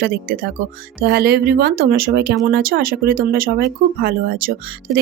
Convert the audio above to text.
দেখতে থাকো। তো হ্যালো এভরিওয়ান, তোমরা সবাই কেমন আছো? আশা করি তোমরা সবাই খুব ভালো আছো। তো।